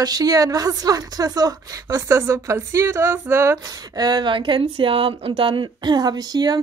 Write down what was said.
Recherchieren, was da so passiert ist. Ne? Man kennt's ja. Und dann habe ich hier